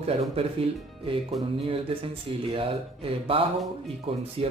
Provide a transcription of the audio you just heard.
Crear un perfil con un nivel de sensibilidad bajo y con cierto